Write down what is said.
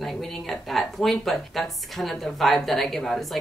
Nightwinging at that point, but that's kind of the vibe that I give out. It's like